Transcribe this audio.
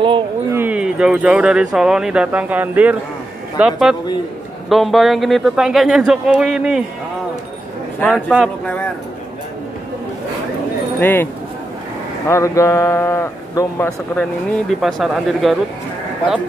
Wih, jauh-jauh dari Solo nih datang ke Andir, dapat domba yang gini, tetangganya Jokowi ini. Mantap. Nih, harga domba sekeren ini di pasar Andir Garut.